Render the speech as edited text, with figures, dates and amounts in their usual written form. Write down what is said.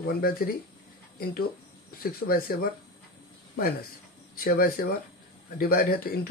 1/3 into 6/7 minus 6/7 divide है तो into.